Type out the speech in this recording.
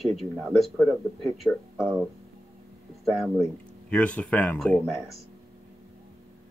Kid you not. Let's put up the picture of the family. Here's the family. Full mass.